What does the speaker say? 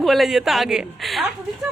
গলে যেত আগে।